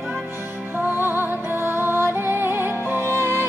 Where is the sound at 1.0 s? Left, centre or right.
Right.